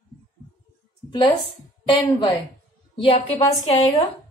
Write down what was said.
plus 10y, ये आपके पास क्या आएगा?